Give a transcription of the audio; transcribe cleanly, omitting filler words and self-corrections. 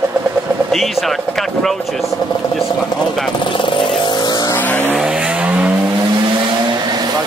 These are cockroaches. This one, hold on.